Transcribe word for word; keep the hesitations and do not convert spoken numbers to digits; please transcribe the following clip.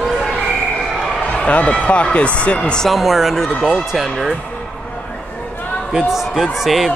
Now the puck is sitting somewhere under the goaltender. Good, good save.